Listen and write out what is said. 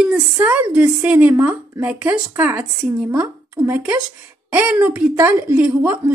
Une salle de cinéma، ما كاش قاعة سينما، وما كاش un hôpital اللي هو.